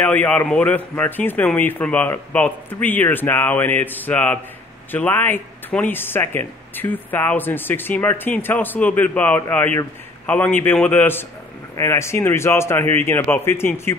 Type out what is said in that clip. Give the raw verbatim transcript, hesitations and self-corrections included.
Valley Automotive. Martine's been with me for about, about three years now, and it's uh, July twenty-second, two thousand sixteen. Martine, tell us a little bit about uh, your how long you've been with us, and I've seen the results down here. You get about fifteen coupons.